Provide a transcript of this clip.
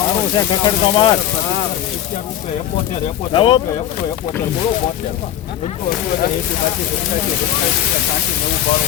સારું છે ખખડ તમાર. 70 રૂપિયા, 71, 71 રૂપિયા, 171, બોલો 72, 75, 78, 80, 82, 85, 85 રૂપિયા, 80, 90, 92.